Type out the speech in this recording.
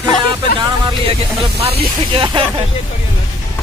यहाँ पे गाना मार लिया गया, मतलब मार लिया गया।